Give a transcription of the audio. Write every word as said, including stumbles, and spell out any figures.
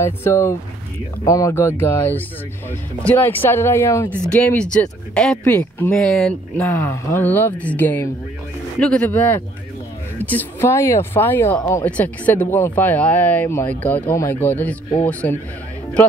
Alright, so oh my god, guys, do you know how excited I am? This game is just epic, man. Nah, I love this game. Look at the back. It's just fire, fire. Oh, it's like set the world on fire. Oh my god, oh my god, that is awesome. Plus